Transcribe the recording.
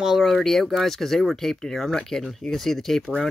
All already out, guys, because they were taped in here. I'm not kidding. You can see the tape around.